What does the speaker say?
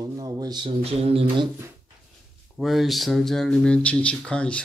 那卫生间里面进去看一下。